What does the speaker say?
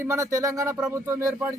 మన తెలంగాణ ప్రభుత్వం ఏర్పాటు.